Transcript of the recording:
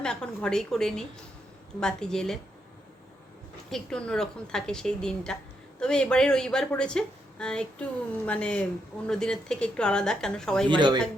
এখন ঘরেই করে নিই বাতি জেলে, একটু অন্যরকম থাকে সেই দিনটা। তবে এবারে রবিবার পড়েছে, একটু মানে অন্য দিনের থেকে একটু আলাদা, কেন সবাই বাড়ি থাকবে।